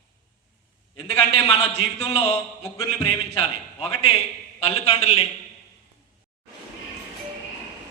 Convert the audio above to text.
ఎందుకంటే మన జీవితంలో ముగ్గురిని ప్రేమించాలి. ఒకటి తల్లిదండ్రుల్ని.